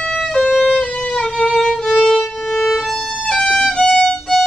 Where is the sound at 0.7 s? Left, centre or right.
Centre.